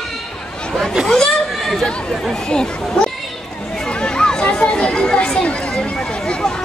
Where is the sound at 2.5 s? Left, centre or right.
Centre.